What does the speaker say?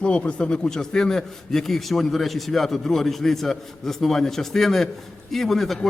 Слово представнику частини, в яких сьогодні, до речі, свято, друга річниця заснування частини. І вони також.